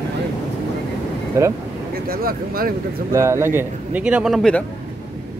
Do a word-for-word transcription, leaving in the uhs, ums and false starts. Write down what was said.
Dalem? Nggih, dalu ageng malih mboten semerep. Lah, lah nggih. Niki napa nembe to?